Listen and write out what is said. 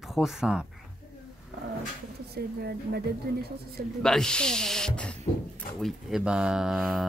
Trop simple. Pourtant, c'est ma date de naissance et celle de Bah, mon frère, chut. Oui, et ben.